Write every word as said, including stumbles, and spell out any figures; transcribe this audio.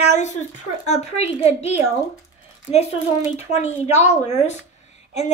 Now this was pr- a pretty good deal. This was only twenty dollars. And